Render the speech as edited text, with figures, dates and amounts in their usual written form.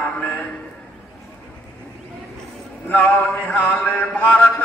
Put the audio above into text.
में नौनिहाल भारत।